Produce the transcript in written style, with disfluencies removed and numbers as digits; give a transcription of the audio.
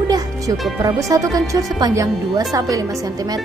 Mudah, cukup rebus satu kencur sepanjang 2-5 cm.